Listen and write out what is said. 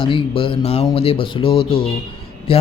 आम्ही नावमध्ये बसलो होतो. त्या.